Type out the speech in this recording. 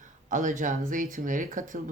Alacağınız eğitimlere katıl.